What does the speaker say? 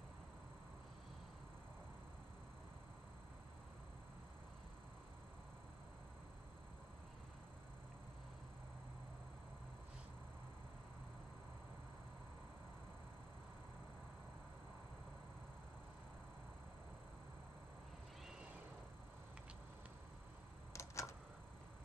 (no speech)